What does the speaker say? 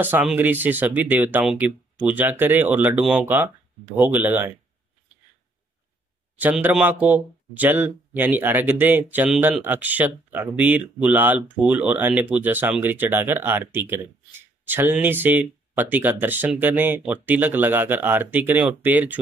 सामग्री से सभी देवताओं की पूजा करें और लड्डुओं का भोग लगाएं। चंद्रमा को जल यानी अर्घ दें, चंदन, अक्षत, अबीर, गुलाल, फूल और अन्य पूजा सामग्री चढ़ाकर आरती करें। छलनी से पति का दर्शन करें और तिलक लगाकर आरती करें और पैर छू।